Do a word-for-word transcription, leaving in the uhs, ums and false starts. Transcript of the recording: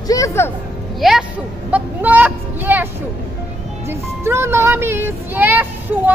Jesus, Yeshu, but not Yeshu. His true name is Yeshua.